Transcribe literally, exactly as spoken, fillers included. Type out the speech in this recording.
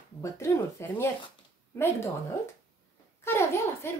Bătrânul fermier MacDonald, care avea la fermă.